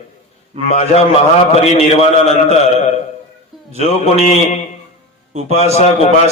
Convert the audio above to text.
माझ्या महापरिनिर्वाणानंतर जो कोणी उपासक.